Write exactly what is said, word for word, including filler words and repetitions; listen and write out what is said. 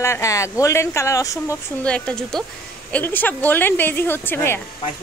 Golden colour, অসম্ভব সুন্দর একটা জুতো। এগুলো কি সব গোল্ডেন বেজি হচ্ছে ভাইয়া?